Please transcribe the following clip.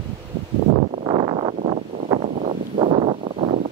(no speech)